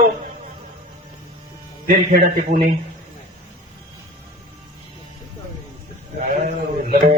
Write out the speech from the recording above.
तेरखेडा ते पुणे.